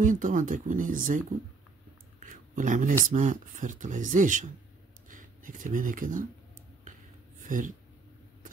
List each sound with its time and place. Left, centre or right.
0.0 s speech: right
2.1 s a sound: right
3.1 s speech: right
7.4 s speech: right